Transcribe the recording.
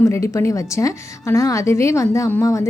Ready பண்ணி வச்சேன். ஆனால் அதுவே வந்து அம்மா வந்து.